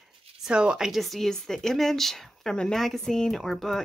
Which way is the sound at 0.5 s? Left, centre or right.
Centre.